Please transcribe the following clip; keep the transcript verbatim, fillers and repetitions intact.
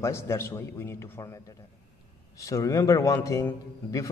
That's why we need to format data. So remember one thing, before.